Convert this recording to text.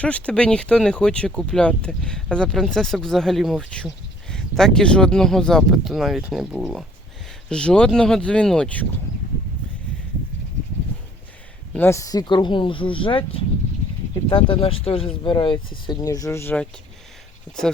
Що ж тебе ніхто не хоче купляти? А за принцесок взагалі мовчу. Так і жодного запиту навіть не було. Жодного дзвіночку. Нас всі кругом жужжать, і тато наш теж збирається сьогодні жужжать. Це.